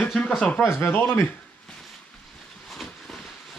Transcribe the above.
Thil ka surprise ve dawn a ni.